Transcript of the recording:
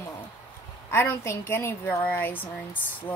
I don't think any of your eyes are in slow.